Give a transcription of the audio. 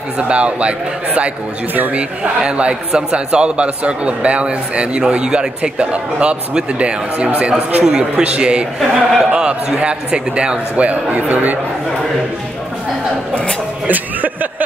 Is about like cycles, you feel me? And like sometimes it's all about a circle of balance, and you know, you got to take the ups with the downs, you know what I'm saying? To truly appreciate the ups, you have to take the downs as well, you feel me?